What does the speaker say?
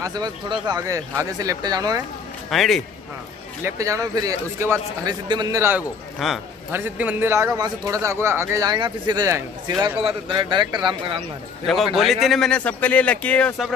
यहाँ से बस थोड़ा सा आगे, आगे से लेफ्ट जाना है। हाँ जी। हाँ, लेफ्ट जाना है, फिर उसके बाद हरिसिद्धि मंदिर आएगा। हाँ। हरिसिद्धि मंदिर आएगा, वहाँ से थोड़ा सा आगे, आगे जाएगा, फिर सीधा जाएंगे। सीधा के बाद डायरेक्ट रामघाट है। देखो बोली थी ना मैंने, सबके लिए लकी है और सब।